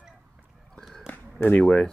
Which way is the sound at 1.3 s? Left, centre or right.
Left.